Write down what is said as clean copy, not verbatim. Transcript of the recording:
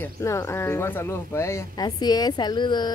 No, ah. Igual saludos para ella. Así es, saludos.